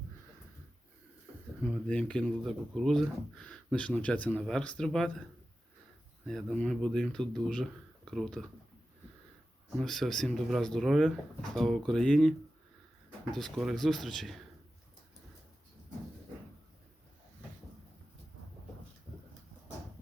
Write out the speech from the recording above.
От, я їм кинув туди кукурузи. Вони ще навчаться наверх стрибати. Я думаю, буде їм тут дуже круто. Ну все, всім добра, здоров'я, слава Україні. До скорих зустрічей.